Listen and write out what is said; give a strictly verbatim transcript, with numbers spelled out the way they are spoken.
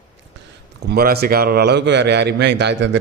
கும்பராசிக்காரர் அளவுக்கு வேறு யாரையுமே எங்கள் தாய் தந்தை.